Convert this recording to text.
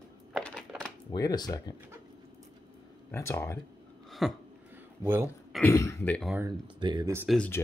Wait a second. That's odd. Huh. Well, this is